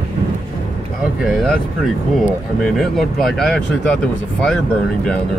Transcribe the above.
Okay, that's pretty cool. I mean, it looked like, I actually thought there was a fire burning down there.